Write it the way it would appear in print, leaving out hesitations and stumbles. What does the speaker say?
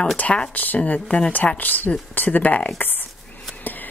Attached and then attached to the bags.